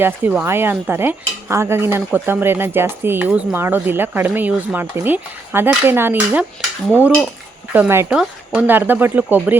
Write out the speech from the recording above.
ಜಾಸ್ತಿ ವಾಯ ಅಂತಾರೆ. ಹಾಗಾಗಿ ನಾನು ಕೊತ್ತಂಬರಿಯನ್ನು ಜಾಸ್ತಿ ಯೂಸ್ ಮಾಡೋದಿಲ್ಲ, ಕಡಿಮೆ ಯೂಸ್ ಮಾಡ್ತೀನಿ. ಅದಕ್ಕೆ ನಾನೀಗ 3 ಟೊಮ್ಯಾಟೊ, ಒಂದು ಅರ್ಧ ಬಟ್ಲು ಕೊಬ್ಬರಿ.